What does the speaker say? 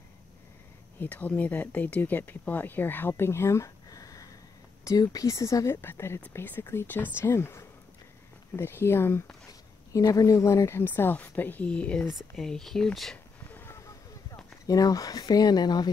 He told me that they do get people out here helping him do pieces of it, but that it's basically just him. That he never knew Leonard himself, but he is a huge, you know, fan, and obviously.